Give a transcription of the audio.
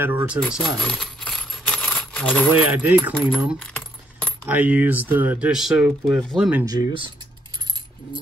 Or to the side. The way I did clean them, I used the dish soap with lemon juice.